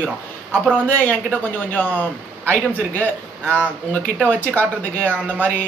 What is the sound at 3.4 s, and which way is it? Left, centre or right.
Speech, right.